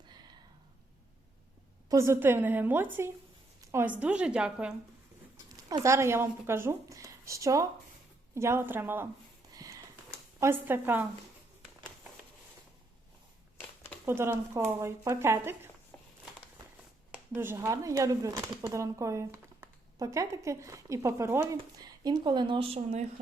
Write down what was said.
Позитивних емоцій. Ось, дуже дякую. А зараз я вам покажу, що я отримала. Ось така подарунковий пакетик. Дуже гарний. Я люблю такі подарункові пакетики і паперові. Інколи ношу в них.